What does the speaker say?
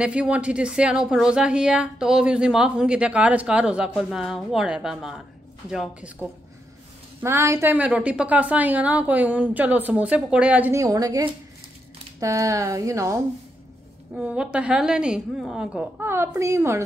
If you wanted to sit and open روزہ here, تو او فیر اس نی ماں فون کیتے، گھر اچ گھر روزہ کھول۔ میں، whatever man، جاؤ کھسکو۔ میں اتھے میں روٹی پکاساں ہی نا کوئی، ہن چلو سموسے پکوڑے اج نہیں ہون گے۔ تے، you know, what the hell ہے نی؟ آکھو، اپنی مرضی۔